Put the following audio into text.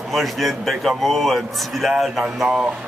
Moi, je viens de Baie-Comeau, un petit village dans le nord.